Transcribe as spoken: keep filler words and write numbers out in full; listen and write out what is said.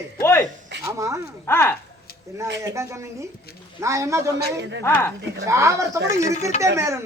ஓய். ஆமா. ஆ. என்ன என்ன சொன்ன நீ? நான் என்ன சொன்னேன்? ஆ. சாவரத்தை விட இருக்கிறதே மேல.